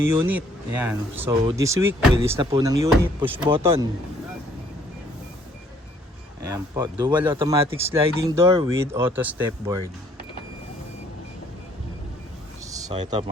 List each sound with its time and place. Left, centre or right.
0.1 s speech: centre
6.5 s speech: centre
12.7 s a sound: centre
13.0 s speech: centre